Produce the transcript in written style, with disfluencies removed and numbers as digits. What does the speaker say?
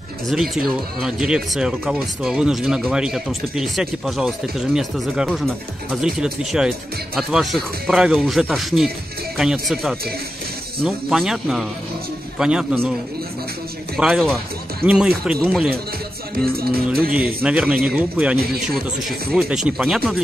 Зрителю дирекция, руководство вынуждена говорить о том, что пересядьте, пожалуйста, это же место загорожено. А зритель отвечает: от ваших правил уже тошнит. Конец цитаты. Ну, понятно, понятно, но правила, не мы их придумали. Люди, наверное, не глупые, они для чего-то существуют. Точнее, понятно для